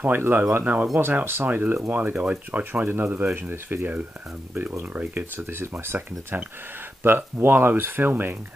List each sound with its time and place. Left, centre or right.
0.0 s speech: right